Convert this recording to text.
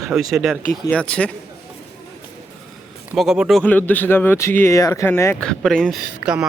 ওই সাইডে আর কি কি আছে। বগাপটুয়াখালীর উদ্দেশ্যে যাবে হচ্ছে গিয়ে এয়ারখান 1 প্রিন্স কামাল।